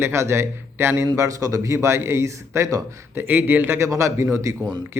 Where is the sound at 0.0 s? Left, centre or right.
Right.